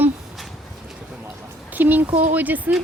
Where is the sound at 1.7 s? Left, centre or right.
Right.